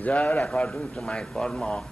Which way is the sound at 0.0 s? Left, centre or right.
Left.